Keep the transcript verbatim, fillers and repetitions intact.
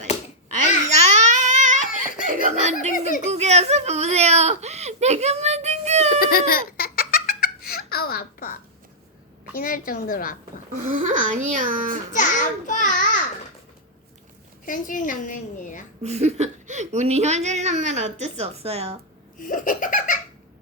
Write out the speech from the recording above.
아이, 아! 내가 만든 거 꼭 해서 보세요. 내가 만든 거. 아우, 아파. 피날 정도로 아파. 아, 아니야. 진짜 아파. 현실 남매입니다. 우리 현실 남매는 어쩔 수 없어요.